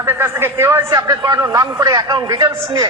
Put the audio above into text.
তাদের কাছ থেকে কেওয়াইসি আপডেট করানোর নাম করে অ্যাকাউন্ট ডিটেলস নিয়ে।